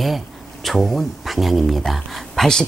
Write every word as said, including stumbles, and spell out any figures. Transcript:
좋은 방향입니다. 팔십.